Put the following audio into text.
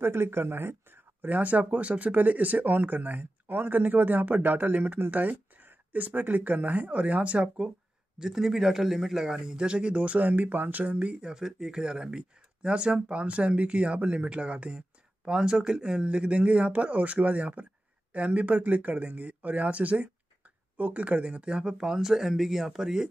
पर क्लिक करना है और यहाँ से आपको सबसे पहले इसे ऑन करना है। ऑन करने के बाद यहाँ पर डाटा लिमिट मिलता है, इस पर क्लिक करना है और यहाँ से आपको जितनी भी डाटा लिमिट लगानी है, जैसे कि 200 MB, 500 MB या फिर 1000 MB। यहाँ से हम 500 MB की यहाँ पर लिमिट लगाते हैं, 500 लिख देंगे यहाँ पर और उसके बाद यहाँ पर MB पर क्लिक कर देंगे और यहाँ से इसे ओके कर देंगे। तो यहाँ पर 500 MB की यहाँ पर ये